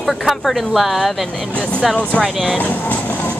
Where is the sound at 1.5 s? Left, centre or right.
Left.